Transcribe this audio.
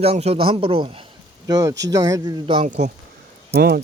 장소도 함부로 지정해 주지도 않고.